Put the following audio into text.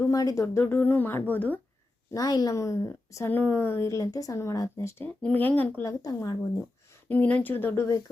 ಮಾಡಿ ದೊಡ್ಡ ದೊಡ್ಡೂ ಮಾಡ್ಬೋದು. ನಾ ಇಲ್ಲ ಸಣ್ಣ ಇರಲಿ ಅಂತ ಸಣ್ಣ ಮಾಡತ್ತೀನಿ ಅಷ್ಟೇ. ನಿಮ್ಗೆ ಹೆಂಗೆ ಅನುಕೂಲ ಆಗುತ್ತೆ ಹಂಗೆ ಮಾಡ್ಬೋದು ನೀವು. ನಿಮ್ಗೆ ಇನ್ನೊಂಚೂರು ದೊಡ್ಡ ಬೇಕು.